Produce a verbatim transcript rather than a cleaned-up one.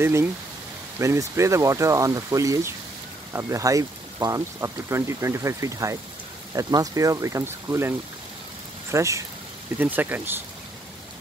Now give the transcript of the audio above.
Evening, when we spray the water on the foliage of the high palms up to twenty to twenty-five feet high, atmosphere becomes cool and fresh within seconds.